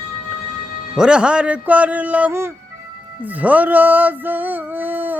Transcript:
ওরে হার করলাম ঝোর।